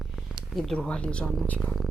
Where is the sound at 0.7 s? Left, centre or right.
Centre.